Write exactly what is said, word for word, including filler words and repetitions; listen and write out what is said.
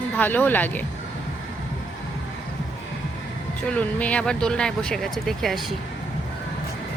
ভালোও লাগে। চলুন, মেয়ে আবার দোলনায় বসে গেছে, দেখে আসি।